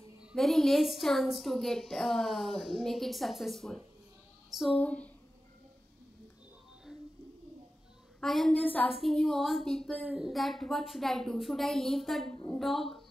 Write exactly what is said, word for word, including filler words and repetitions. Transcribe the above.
Very less chance to get uh, make it successful. So I am just asking you all people that what should I do? Should I leave the dog?